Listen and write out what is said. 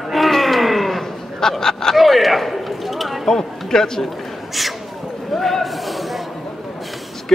Oh yeah. Oh, got you.